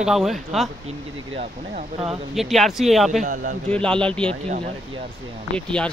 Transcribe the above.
गाँव है। हाँ, टीन की दिख रही है आपको ना यहाँ पर। हाँ, ये TRC है यहाँ पे, जो लाल लाल TRC है, ये TRC।